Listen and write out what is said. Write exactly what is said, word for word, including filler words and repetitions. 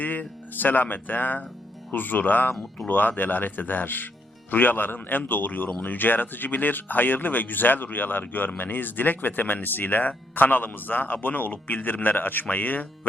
Selamete, huzura, mutluluğa delalet eder. Rüyaların en doğru yorumunu yüce yaratıcı bilir. Hayırlı ve güzel rüyalar görmeniz dilek ve temennisiyle kanalımıza abone olup bildirimleri açmayı ve